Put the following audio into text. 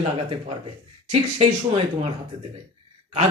লাগাতে পারবে, ঠিক সেই সময় তোমার হাতে দেবে। কাজ।